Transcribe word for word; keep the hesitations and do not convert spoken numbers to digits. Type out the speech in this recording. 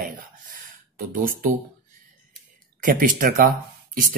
तो दोस्तों कैपेसिटर का इस।